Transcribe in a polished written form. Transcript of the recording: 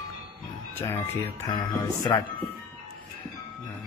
ចាគាថាហើយស្រេច។